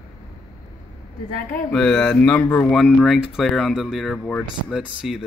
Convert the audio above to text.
Did that guy leave? The number one ranked player on the leaderboards. Let's see this.